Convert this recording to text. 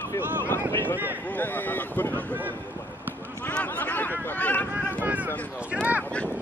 Bro, I got it.